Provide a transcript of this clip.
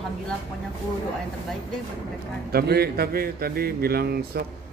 Alhamdulillah, pokoknya aku doa yang terbaik deh buat mereka. Tapi tadi bilang shock.